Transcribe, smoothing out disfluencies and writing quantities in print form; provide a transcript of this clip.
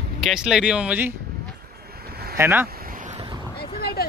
कैसी लग रही है मम्मा जी, है ना?